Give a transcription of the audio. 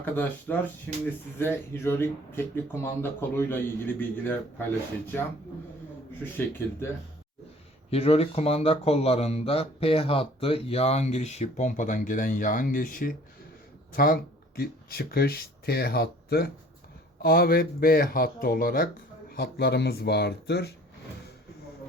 Arkadaşlar, şimdi size hidrolik tekli kumanda koluyla ilgili bilgiler paylaşacağım. Şu şekilde. Hidrolik kumanda kollarında P hattı yağın girişi, pompadan gelen yağın girişi, tank çıkış T hattı, A ve B hattı olarak hatlarımız vardır.